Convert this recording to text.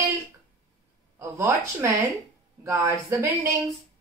Milk. A watchman guards the buildings.